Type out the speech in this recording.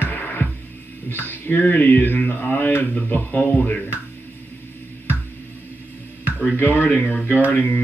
Obscurity is in the eye of the beholder. Regarding.